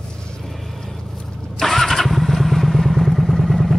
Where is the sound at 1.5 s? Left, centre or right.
Centre.